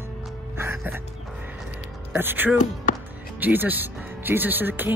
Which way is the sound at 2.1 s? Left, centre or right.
Right.